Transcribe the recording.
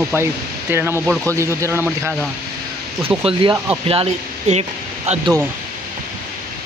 Pipe 13 number bolt खोल दिया, जो 13 नंबर दिखाया था उसको खोल दिया। अब फिलहाल 1 और 2।